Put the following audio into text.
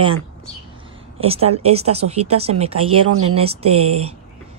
Vean, estas hojitas se me cayeron en este.